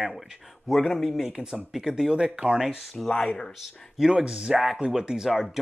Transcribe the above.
Sandwich. We're gonna be making some picadillo de carne sliders. You know exactly what these are.